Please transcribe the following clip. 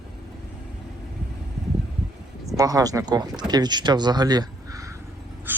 В багажнику таке відчуття взагалі,